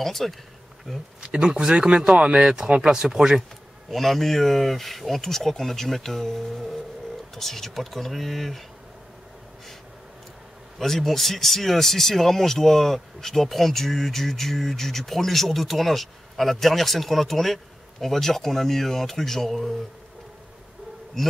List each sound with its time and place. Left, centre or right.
0.0 s speech: centre
1.2 s speech: right
3.9 s speech: centre
10.8 s speech: centre